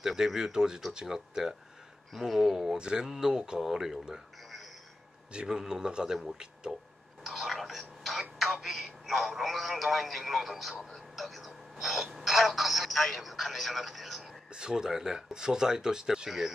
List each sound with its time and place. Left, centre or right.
0.0 s speech: centre
7.2 s a sound: centre
8.5 s telephone: centre
9.4 s speech: centre
14.2 s speech: centre